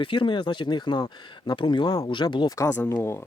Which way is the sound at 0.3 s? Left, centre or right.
Left.